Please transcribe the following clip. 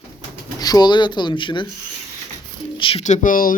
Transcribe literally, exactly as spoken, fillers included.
Şu alayı atalım içine. Çift tepe.